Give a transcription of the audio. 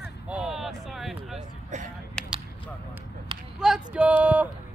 Oh, sorry. I was too far back. Let's go!